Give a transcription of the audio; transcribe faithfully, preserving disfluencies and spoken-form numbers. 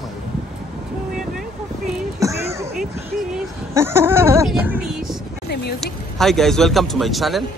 So we are going for fish. We're going to eat fish. Kenyan fish. The music. Hi guys, welcome to my channel.